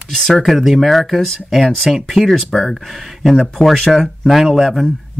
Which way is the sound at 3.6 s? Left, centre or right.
Centre.